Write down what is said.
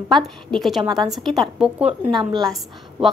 4 di kecamatan sekitar pukul 16.